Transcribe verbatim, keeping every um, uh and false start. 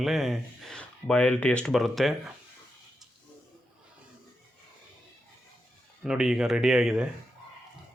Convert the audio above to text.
ಬಾಯಲ್ಲಿ ಟೇಸ್ಟ್ ಬರುತ್ತೆ. ನೋಡಿ, ಈಗ ರೆಡಿಯಾಗಿದೆ.